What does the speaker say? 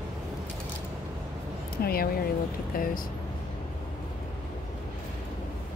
Oh yeah, we already looked at those.